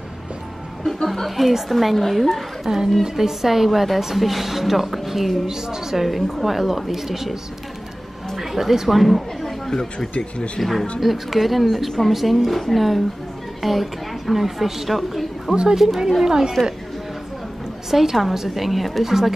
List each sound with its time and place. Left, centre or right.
1.0 s a woman's voice: centre
2.6 s a woman's voice: centre
5.5 s a woman's voice: centre
5.9 s a woman's voice: centre
8.4 s a woman's voice: centre
9.7 s speech: left
10.1 s speech: left
10.6 s a woman's voice: centre
16.3 s a woman's voice: centre
17.9 s a woman's voice: centre